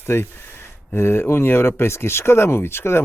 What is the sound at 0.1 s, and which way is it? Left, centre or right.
Speech, left.